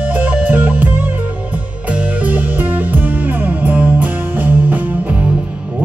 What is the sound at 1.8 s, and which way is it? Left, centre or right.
Music, right.